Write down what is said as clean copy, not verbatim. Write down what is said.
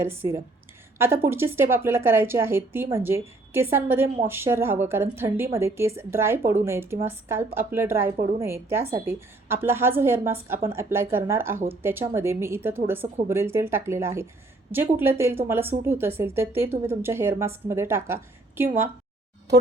Serum. आता पुढची step आपल्याला करायची आहे ती म्हणजे केसांमध्ये मॉइश्चर राहावं, कारण थंडीमध्ये केस ड्राय पडू नयेत किंवा स्काल्प आपलं ड्राय पडू नये, त्यासाठी आपला हा जो हेअर मास्क आपण अप्लाय करणार आहोत त्याच्यामध्ये मी इथं थोडंसं खोबरेल तेल टाकलेलं आहे. जे कुठलं तेल तुम्हाला सूट होत असेल तर ते तुम्ही तुमच्या हेअर मास्कमध्ये टाका किंवा.